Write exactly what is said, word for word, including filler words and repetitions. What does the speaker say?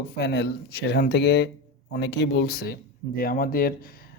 Panel, সেখান থেকে অনেকেই বলছে যে আমাদের।